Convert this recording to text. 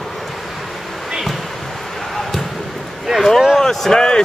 Oh, nice.